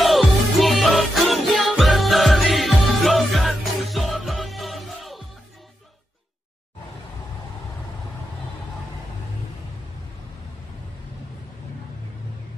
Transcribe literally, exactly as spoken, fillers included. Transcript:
Kuthaku berseri, sloganmu Solo.